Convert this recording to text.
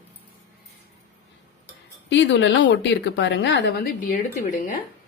Tea தூளெல்லாம் ஒட்டி இருக்கு பாருங்க. அதை வந்து இப்படி எடுத்து விடுங்க.